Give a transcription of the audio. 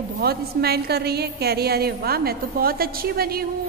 बहुत स्माइल कर रही है, कह रही है अरे वाह मैं तो बहुत अच्छी बनी हूँ।